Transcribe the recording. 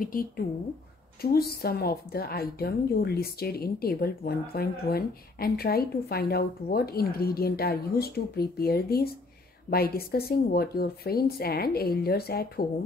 Activity 2. Choose some of the items you listed in table 1.1 and try to find out what ingredients are used to prepare these by discussing what your friends and elders at home.